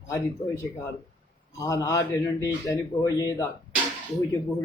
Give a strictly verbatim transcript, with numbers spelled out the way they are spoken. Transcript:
పారితోషికాలు. ఆనాటి నుండి చనిపోయేదా కూచిపూడి.